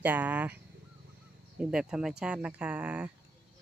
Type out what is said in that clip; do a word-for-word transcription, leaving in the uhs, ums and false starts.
จ๋า อยู่แบบธรรมชาตินะคะ